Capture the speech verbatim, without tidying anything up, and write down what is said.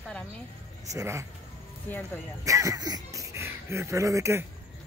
Para mí. ¿Será? Siento yo. ¿Y el pelo de qué?